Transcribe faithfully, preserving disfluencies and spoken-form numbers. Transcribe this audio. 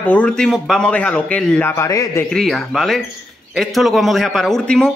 Por último, vamos a dejar lo que es la pared de crías, ¿vale? Esto es lo que vamos a dejar para último.